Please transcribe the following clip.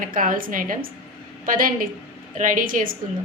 మనకు కావాల్సిన ఐటమ్స్ పదండి రెడీ చేసుకుందాం.